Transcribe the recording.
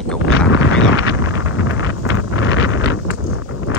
Chủ đã làm cái máy lọc.